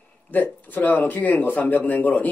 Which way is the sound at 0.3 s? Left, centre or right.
Left.